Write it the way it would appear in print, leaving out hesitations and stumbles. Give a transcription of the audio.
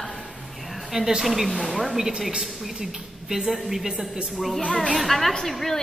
Yeah. And there's going to be more. We get to revisit this world again. I'm actually really